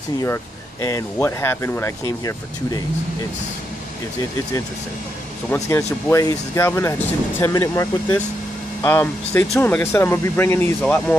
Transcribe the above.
To New York and what happened when I came here for 2 days. It's interesting. So once again, it's your boy Aces Galvin. I just hit the 10-minute mark with this. Stay tuned. Like I said, I'm gonna be bringing these a lot more.